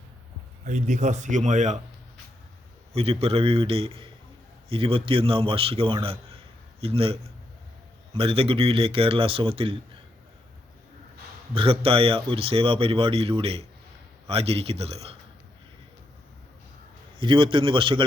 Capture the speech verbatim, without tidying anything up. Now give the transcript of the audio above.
ഐതിഹാസികമായ ഒരു പിറവിയുടെ ഇരുപത്തിയൊന്നാം വാർഷികമാണ് ഇന്ന് മരുതൻകുഴിയിലെ കേരളാശ്രമത്തിൽ ബൃഹത്തായ ഒരു സേവാ പരിപാടിയിലൂടെ ആചരിക്കുന്നത്. ഇരുപത്തൊന്ന് വർഷങ്ങൾ.